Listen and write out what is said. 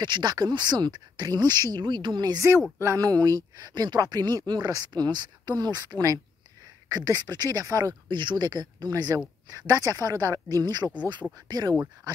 Căci dacă nu sunt trimișii lui Dumnezeu la noi pentru a primi un răspuns, Domnul spune că despre cei de afară îi judecă Dumnezeu. Dați afară, dar din mijlocul vostru pe răul.